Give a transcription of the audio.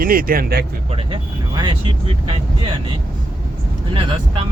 એની ધ્યાન રાખવી પડે છે. અને વાંહે સીટ બીટ કાંઈ છે નહીં. અને રસ્તામાં.